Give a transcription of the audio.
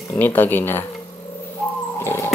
Ini togenya.